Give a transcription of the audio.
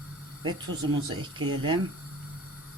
Ve tuzumuzu ekleyelim.